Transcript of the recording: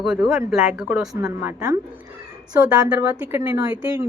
And బ్లాక్గా కూడా వస్తుందన్నమాట. సో దాని తర్వాత ఇక్కడ నేను అయితే.